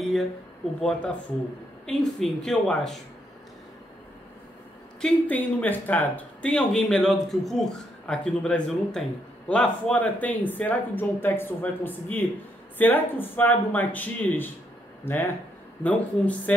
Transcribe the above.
O Botafogo. Enfim, o que eu acho? Quem tem no mercado? Tem alguém melhor do que o Cuca? Aqui no Brasil não tem. Lá fora tem. Será que o John Textor vai conseguir? Será que o Fábio Matias, né, não consegue?